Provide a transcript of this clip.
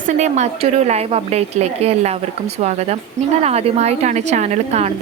മറ്റൊരു ലൈവ് അപ്ഡേറ്റിലേക്ക് എല്ലാവർക്കും സ്വാഗതം. നിങ്ങൾ ആദ്യമായിട്ടാണ് ചാനൽ കാണുന്നത്.